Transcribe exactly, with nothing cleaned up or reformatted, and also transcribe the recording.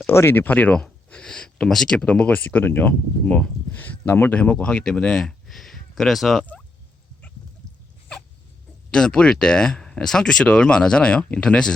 어린 이파리로 또 맛있게 또 먹을 수 있거든요. 뭐 나물도 해 먹고 하기 때문에. 그래서 저는 뿌릴 때 상추씨도 얼마 안 하잖아요. 인터넷에서.